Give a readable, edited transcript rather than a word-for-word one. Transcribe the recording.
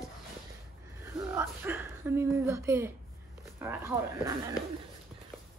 Alright, let me move up here. Alright, hold on. No.